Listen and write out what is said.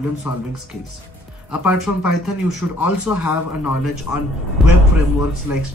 Solving skills. Apart from Python, you should also have a knowledge on web frameworks like